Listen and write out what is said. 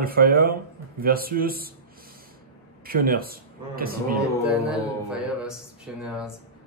Fire versus Pioneers. Cassipin. Eternal Fire versus Pioneers.